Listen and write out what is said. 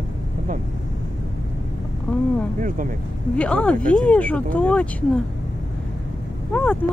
Вон. Видишь домик? Вижу, точно. Вот.